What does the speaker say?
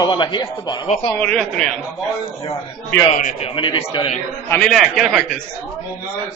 Vad alla heter bara. Vad fan var det du hette nu igen? Björn. Björn heter jag, men det visste jag redan. Han är läkare faktiskt.